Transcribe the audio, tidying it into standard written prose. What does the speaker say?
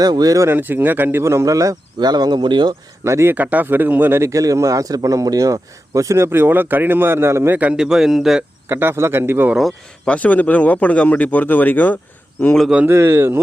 உயர்வாக நினச்சிக்கோங்க. கண்டிப்பாக நம்மளால் வேலை வாங்க முடியும். நிறைய கட் ஆஃப் எடுக்கும்போது நிறைய கேள்வி நம்ம ஆன்சர் பண்ண முடியும். கொஸ்டின் பேப்பர் எவ்வளோ கடினமாக இருந்தாலுமே கண்டிப்பாக இந்த கட் ஆஃப் தான் கண்டிப்பாக வரும். ஃபஸ்ட்டு வந்து பார்த்தீங்கன்னா ஓப்பன் கம்யூனிட்டி பொறுத்த வரைக்கும் உங்களுக்கு வந்து.